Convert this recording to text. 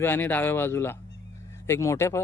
आणि डाव्या बाजूला एक मोठ्या.